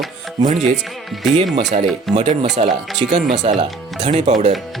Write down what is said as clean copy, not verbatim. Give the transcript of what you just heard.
म्हणजेच DM मसाले, mutton मसाला, chicken मसाला, धणे पावडर.